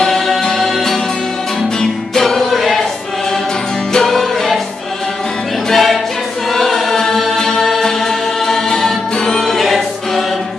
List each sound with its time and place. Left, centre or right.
0.4 s music: centre
1.8 s music: centre
3.9 s music: centre
5.7 s a capella: centre
6.5 s choir: centre
7.8 s music: centre